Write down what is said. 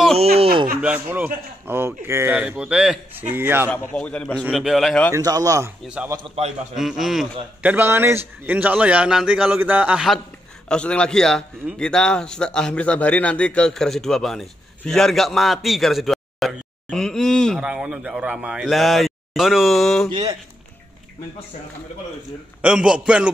90. Oke. Dari putih. Siap. Apa-apa kuwi jane Mbah Surip ya oleh ya. Insya Allah. Insya Allah cepet payu Mbah Surip. Dan Bang Anis, insya Allah ya nanti kalau kita Ahad syuting lagi ya, kita hampir setiap hari nanti ke garasi 2 Bang Anis. Biar nggak mati garasi 2. Ora ngono ndak ora main. Lah ngono. Iki main pas jangan sampai lupa lho, Jir. Mbok ben lu.